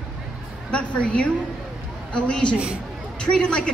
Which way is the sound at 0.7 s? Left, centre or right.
Left.